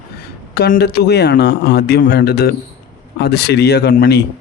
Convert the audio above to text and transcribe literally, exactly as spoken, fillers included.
കണ്ടെത്തുകയാണ് ആദ്യം വേണ്ടത്. അത് ശരിയാ കൺമണി.